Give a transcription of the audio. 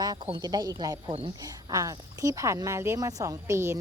ว่าคงจะได้อีกหลายผล ที่ผ่านมาเลี้ยงมา2 ปี